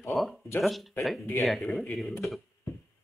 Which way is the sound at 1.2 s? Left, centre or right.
Left.